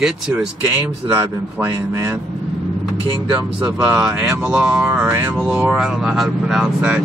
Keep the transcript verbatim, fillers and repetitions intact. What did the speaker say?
Get to is games that I've been playing, man. Kingdoms of uh, Amalur or Amalur, I don't know how to pronounce that.